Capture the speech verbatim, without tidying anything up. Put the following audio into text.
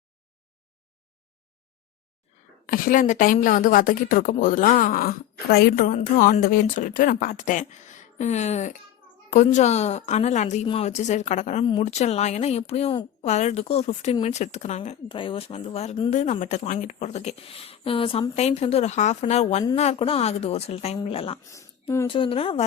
ஆக்சுவலாக இந்த டைமில் வந்து வதக்கிட்டு இருக்கும் போதெல்லாம் ரைடர் வந்து ஆன் the வேன்னு சொல்லிட்டு நான் பார்த்துட்டேன். கொஞ்சம் அனல் அதிகமாக வச்சு சரி கடை கடைன்னு முடிச்சிடலாம். ஏன்னா எப்படியும் வர்றதுக்கு ஒரு ஃபிஃப்டீன் மினிட்ஸ் எடுத்துக்கிறாங்க டிரைவர்ஸ் வந்து வந்து நம்மகிட்ட வாங்கிட்டு போகிறதுக்கே. சம்டைம்ஸ் வந்து ஒரு half an hour one hour கூட ஆகுது ஒரு சில டைம்லலாம். ஸோ இதனால்.